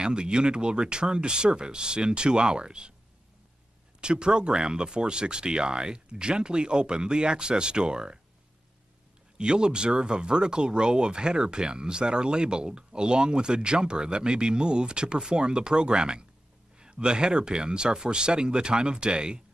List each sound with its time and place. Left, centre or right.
0.0 s speech: right
4.0 s speech: right
9.4 s speech: right